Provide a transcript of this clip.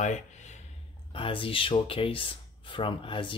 Azee Showcase from Azee.